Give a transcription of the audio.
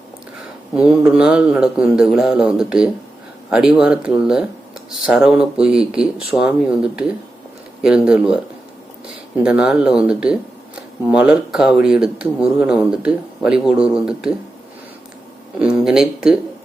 3 நாள் நடக்கும் இந்த விழாவில் வந்துட்டு அடிவாரத்தில் உள்ள சரவண பொய்கைக்கு சுவாமி வந்துட்டு எழுந்தருள்வார். இந்த நாளில் வந்துட்டு மலர் காவடி எடுத்து முருகனை வந்துட்டு வழிபடுவோர் வந்துட்டு நினைத்து.